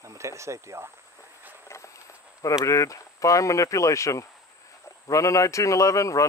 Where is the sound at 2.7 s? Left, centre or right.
Left.